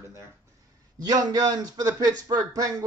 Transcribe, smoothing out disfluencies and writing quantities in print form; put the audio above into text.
In there. Young Guns for the Pittsburgh Penguins.